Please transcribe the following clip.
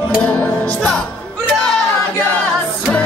Šta? Vraga sve.